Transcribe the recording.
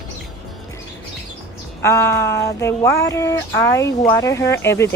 The water, I water her every day.